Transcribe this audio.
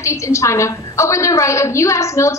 States and China over the right of U.S. military.